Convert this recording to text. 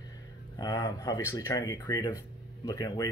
Obviously trying to get creative, looking at ways.